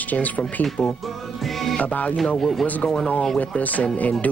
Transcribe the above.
From people about, you know, what's going on with us and do.